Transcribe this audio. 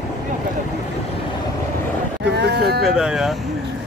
Tuk tuk çok fena ya.